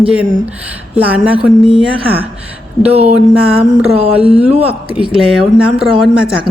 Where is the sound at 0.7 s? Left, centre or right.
Centre.